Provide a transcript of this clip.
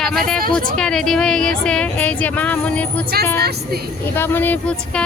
আমাদের ফুচকা রেডি হয়ে গেছে। এই যে মাহামনির ফুচকা, ইবামনির ফুচকা।